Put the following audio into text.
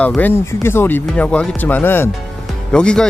웬 휴게소 리뷰냐고 하겠지만은 여기가